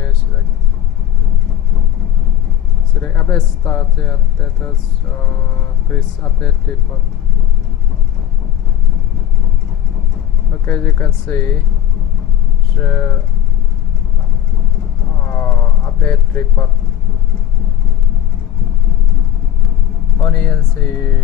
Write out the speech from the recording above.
Select update status, please update report. Okay, you can see the update report. Only see.